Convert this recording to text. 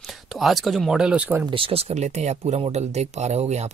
तो आज का जो मॉडल है उसके बारे में डिस्कस कर लेते हैं। आप पूरा मॉडल देख पा रहे होगे यहाँ।